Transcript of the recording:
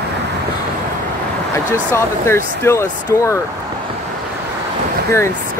I just saw that there's still a store here in